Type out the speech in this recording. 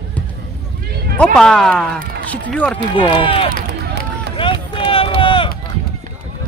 Опа! Четвертый гол.